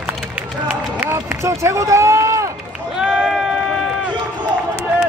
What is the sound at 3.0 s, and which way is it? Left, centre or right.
Run, centre.